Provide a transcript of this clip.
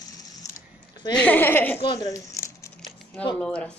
Fede, encontrale. No lo logras.